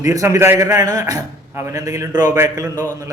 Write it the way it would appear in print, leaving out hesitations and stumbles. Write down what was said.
പുതിയൊരു സംവിധായകനാണ്, അവനെന്തെങ്കിലും ഡ്രോബാക്കുകളുണ്ടോ എന്നുള്ള.